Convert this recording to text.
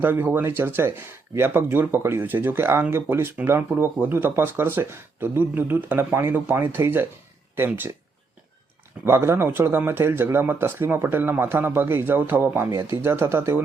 નોંધાવી હોવાની ચર્ચાએ વ્યાપક જોર પકડ્યું છે. જોકે આ અંગે પોલીસ ઊંડાણપૂર્વક વધુ તપાસ કરશે તો દૂધનું દૂધ અને પાણીનું પાણી થઈ જાય તેમ છે. વાગરાના ઉછળ ગામે થયેલ ઝઘડામાં તસ્લીમા પટેલના માથાના ભાગે ઈજાઓ થવા પામી હતી. ઈજા થતાં તેઓને